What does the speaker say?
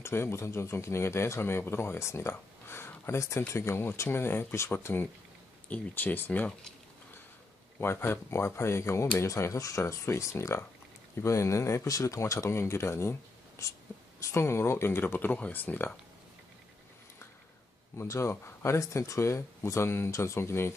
2의 무선 전송 기능에 대해 설명해 보도록 하겠습니다. RX10 2의 경우 측면에 NFC 버튼이 위치해 있으며 와이파이의 경우 메뉴상에서 조절할 수 있습니다. 이번에는 NFC를 통한 자동 연결이 아닌 수동형으로 연결해 보도록 하겠습니다. 먼저 RX10 2의 무선 전송 기능의